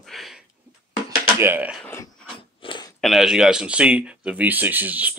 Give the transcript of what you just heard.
Yeah. And as you guys can see, the V60's